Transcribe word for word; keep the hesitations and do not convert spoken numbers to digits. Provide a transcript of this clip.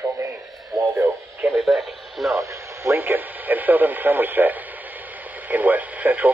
Maine, Waldo, Kennebec, Knox, Lincoln, and southern Somerset. In west central